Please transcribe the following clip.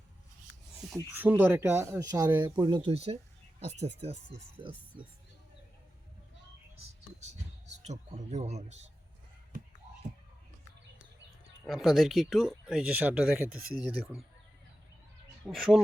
খুব সুন্দর একটা সারে পরিণত হয়েছে। আস্তে আস্তে আস্তে আস্তে আস্তে আস্তে স্টপ করো দেবো আমার কাছে। আপনাদেরকে একটু এই যে সারটা দেখাইতেছি, এই যে দেখুন খুব সুন্দর।